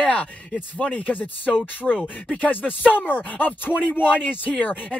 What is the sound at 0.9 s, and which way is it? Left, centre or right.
Speech, left.